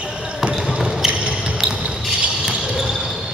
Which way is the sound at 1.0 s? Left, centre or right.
Centre.